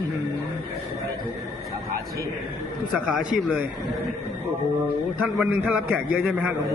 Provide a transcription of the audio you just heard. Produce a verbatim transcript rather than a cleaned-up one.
มีทุกสาขาอาชีพ ทุกสาขาอาชีพเลย โอ้โห ท่านวันหนึ่งท่านรับแขกเยอะใช่ไหมฮะหลวงปู่?